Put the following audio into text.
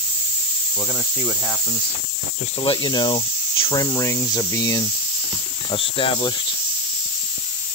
We're going to see what happens. Just to let you know, trim rings are being established.